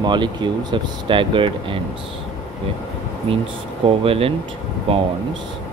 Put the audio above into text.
Molecules have staggered ends. Okay, means covalent bonds.